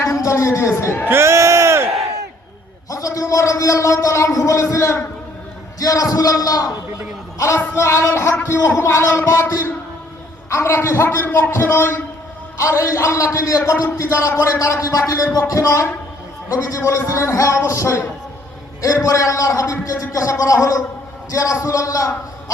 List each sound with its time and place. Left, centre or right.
0.0 s a woman's voice: left
1.0 s a sound: right
2.9 s a man's voice: left
5.8 s a man's voice: left
7.3 s a man's voice: left